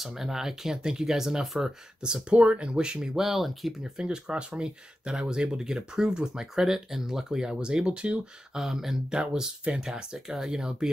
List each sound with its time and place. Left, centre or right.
0.0 s speech: centre
3.0 s speech: centre
3.9 s speech: centre
8.5 s speech: centre